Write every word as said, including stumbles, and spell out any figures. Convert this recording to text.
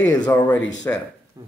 Is already set.